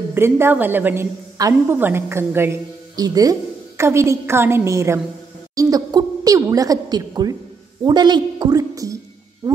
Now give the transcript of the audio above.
பிருந்தாவல்லவனின் அன்பு வணக்கங்கள். இது கவிதைக்கான நேரம். இந்த குட்டி உலகத்திற்குள் உடலை குறுக்கி.